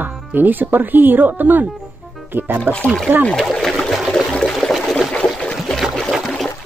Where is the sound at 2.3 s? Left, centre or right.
Right.